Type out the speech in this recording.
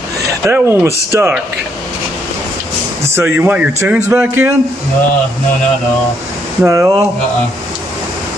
That one was stuck. So you want your tunes back in? No, not at all. Not at all? Uh-uh.